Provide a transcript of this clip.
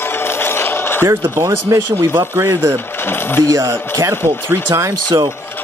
There's the bonus mission. We've upgraded the catapult 3 times, so